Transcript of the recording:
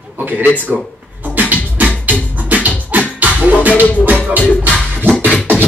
Okay, let's go.